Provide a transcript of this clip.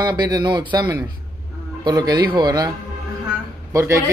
Van a pedir de nuevo exámenes. Por lo que dijo, ¿verdad? Ajá. Porque hay que